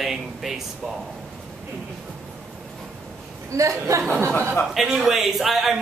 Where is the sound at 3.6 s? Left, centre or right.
Right.